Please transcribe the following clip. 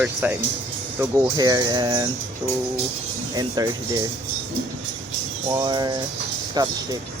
First time to go here and to enter there. More Scotch.